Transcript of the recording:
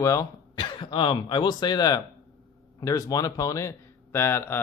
Well. I will say that there's one opponent that